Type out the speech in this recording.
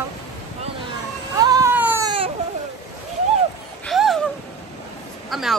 Oh! I'm out.